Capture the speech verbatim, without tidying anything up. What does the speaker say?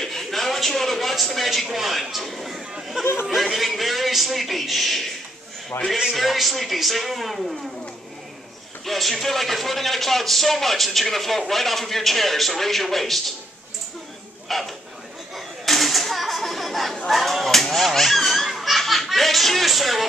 Now I want you all to watch the magic wand. You're getting very sleepy. Shh. You're getting very sleepy. Say ooh. Yes, you feel like you're floating on a cloud so much that you're going to float right off of your chair, so raise your waist. Up. Wow. Next you, sir, will